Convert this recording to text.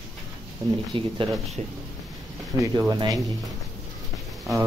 और नीचे की तरफ से वीडियो बनाएंगे। और।